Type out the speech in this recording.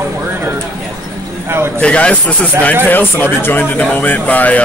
Hey guys, this is Ninetails, and I'll be joined in a moment by